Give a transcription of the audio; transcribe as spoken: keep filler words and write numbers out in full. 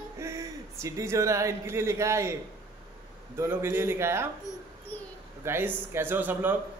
City जो ना इनके लिए लिखा है, ये दोनों के लिए लिखा है। तो गाइस कैसे हो सब लोग?